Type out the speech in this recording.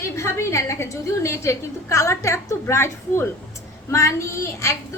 এইভাবেই নেন না কেন, যদিও নেটের, কিন্তু কালারটা এত ব্রাইটফুল, মানে একদম।